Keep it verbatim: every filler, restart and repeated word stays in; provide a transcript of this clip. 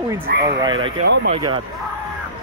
Halloween's all right. I can. Oh my God.